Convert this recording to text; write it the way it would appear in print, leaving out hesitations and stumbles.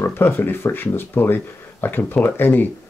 For a perfectly frictionless pulley, I can pull at any